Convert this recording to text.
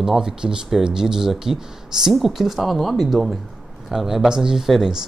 9 quilos perdidos aqui, 5 quilos estava no abdômen. Cara, é bastante diferença.